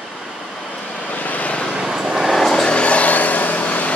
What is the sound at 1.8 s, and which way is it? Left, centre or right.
Vehicle, centre.